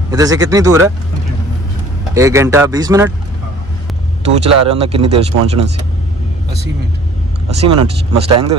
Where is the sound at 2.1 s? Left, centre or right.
Centre.